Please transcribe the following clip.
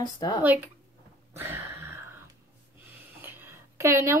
Messed up. Like, okay, now.